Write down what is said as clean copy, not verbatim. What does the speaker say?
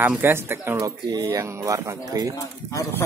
Paham guys, teknologi yang luar negeri.